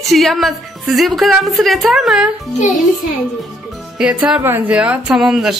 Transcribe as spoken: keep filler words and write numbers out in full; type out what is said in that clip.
Çiğ yenmez. Sizce bu kadar mısır yeter mi? Yedi mi sence? Yeter bence ya. Tamamdır.